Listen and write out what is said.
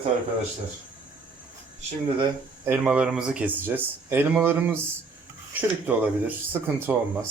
Arkadaşlar, şimdi de elmalarımızı keseceğiz. Elmalarımız çürük de olabilir, sıkıntı olmaz.